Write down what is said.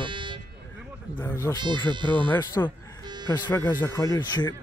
Da zaslužuje prvo mesto, pre svega zahvaljujući